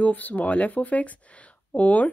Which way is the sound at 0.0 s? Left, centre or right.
Left.